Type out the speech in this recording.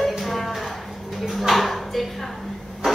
ค่ะ เจ๊ค่ะ.